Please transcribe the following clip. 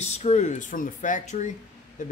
Screws from the factory have